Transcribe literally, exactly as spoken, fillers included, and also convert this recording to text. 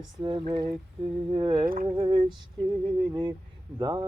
Beslemekti eşkini.